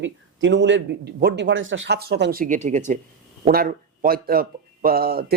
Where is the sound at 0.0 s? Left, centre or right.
Right.